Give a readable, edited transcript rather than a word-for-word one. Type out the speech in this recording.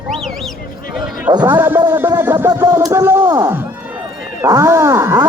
ఒకసారి అందరూ గట్టిగా చెప్పచ్చు మిత్రులు.